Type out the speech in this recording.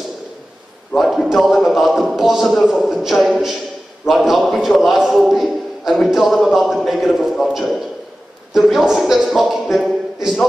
Right? We tell them about the positive of the change, right? How good your life will be, and we tell them about the negative of not changing. The real thing that's blocking them is not